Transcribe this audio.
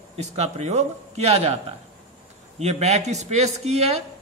इसका प्रयोग किया जाता है। ये बैक स्पेस की है।